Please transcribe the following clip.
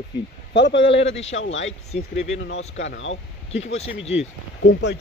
Filho. Fala pra galera deixar o like, se inscrever no nosso canal. O que que você me diz? Compartilha.